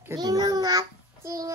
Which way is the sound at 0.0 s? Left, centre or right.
Centre.